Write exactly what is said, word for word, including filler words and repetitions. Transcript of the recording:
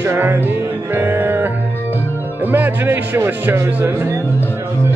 Shining Bear. Imagination was chosen.